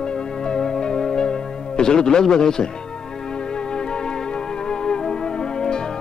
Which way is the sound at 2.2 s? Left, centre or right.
Left.